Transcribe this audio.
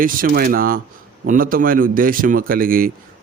ఉన్నతమైన ఉద్దేశము కలిగి.